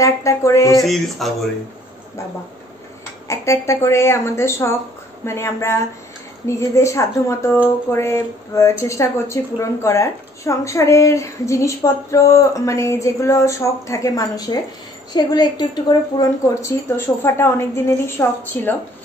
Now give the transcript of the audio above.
একটা করে সাগরে বাবা, একটা একটা করে আমাদের শখ, মানে আমরা নিজেদের সাধ্যমতো করে চেষ্টা করছি পূরণ করার। সংসারের জিনিসপত্র মানে যেগুলো শখ থাকে মানুষের, সেগুলো একটু একটু করে পূরণ করছি। তো সোফাটা অনেক দিনেরই শখ ছিল।